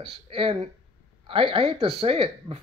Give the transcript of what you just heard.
And I hate to say it.